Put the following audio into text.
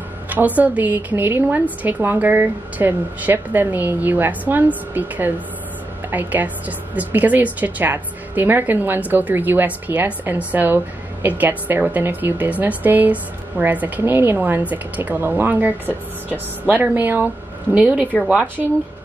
Also, the Canadian ones take longer to ship than the US ones because I guess just because I use Chit Chats, the American ones go through USPS, and so it gets there within a few business days, whereas the Canadian ones, it could take a little longer because it's just letter mail. Nude, if you're watching,